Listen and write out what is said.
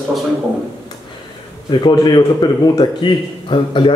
Situação incômoda. Claudinei, outra pergunta aqui, aliás,